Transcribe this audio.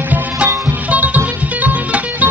(no speech)